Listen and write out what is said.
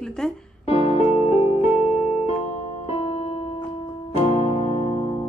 लेते हैं।